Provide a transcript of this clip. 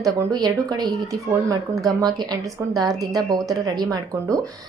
ತಗೊಂಡು ಎರಡು ಕಡೆ ಈ ರೀತಿ ಫೋಲ್ಡ್ ಮಾಡ್ಕೊಂಡು ಗಮ್ಮಾಕಿ ಅಂಟಿಸ್ಕೊಂಡು ದಾರದಿಂದ ಬೌ ಥರ ರೆಡಿ ಮಾಡಿಕೊಂಡು.